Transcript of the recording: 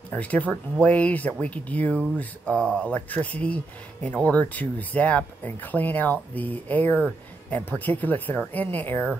There's different ways that we could use electricity in order to zap and clean out the air and particulates that are in the air.